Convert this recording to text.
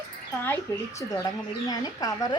കായ് പിടിച്ചു തുടങ്ങും. ഇത് ഞാൻ കവറ്